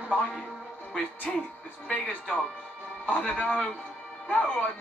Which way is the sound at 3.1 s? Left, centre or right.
Left.